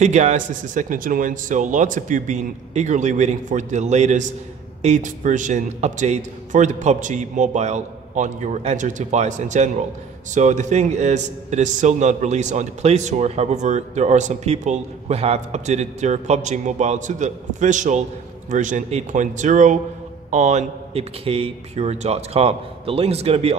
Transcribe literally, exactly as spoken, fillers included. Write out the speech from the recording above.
Hey guys, this is Technogenuine. So lots of you been eagerly waiting for the latest eighth version update for the P U B G Mobile on your Android device in general. So the thing is, it is still not released on the Play Store. However, there are some people who have updated their P U B G Mobile to the official version eight point zero on A P K pure dot com. The link is gonna be